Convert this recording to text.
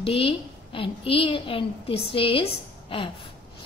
D and E, and this ray is F.